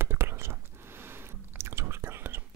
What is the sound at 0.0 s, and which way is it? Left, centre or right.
Chewing, right.